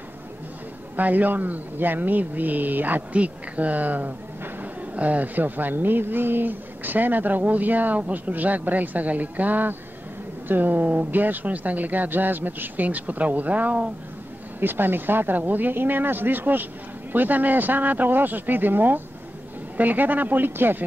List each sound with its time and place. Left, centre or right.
0.9 s speech: right
14.6 s speech: right